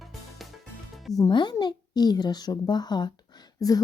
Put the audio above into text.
В мене іграшок багато. З